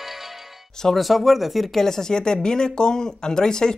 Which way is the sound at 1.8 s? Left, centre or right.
Centre.